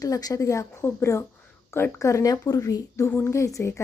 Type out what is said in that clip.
लक्षात घ्या, खोबरं कट करण्यापूर्वी धुवून घ्यायचं आहे.